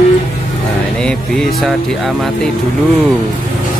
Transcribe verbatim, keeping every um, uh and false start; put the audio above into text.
Nah, ini bisa diamati dulu.